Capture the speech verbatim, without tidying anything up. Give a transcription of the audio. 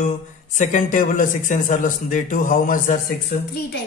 Second టేబుల్లో six ఎన్నిసార్లు వస్తుంది? Two how much are six? Three times.